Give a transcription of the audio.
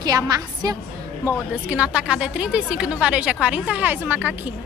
Que é a Márcia Modas, que no atacado é 35 e no varejo é R$ 40 o macaquinho.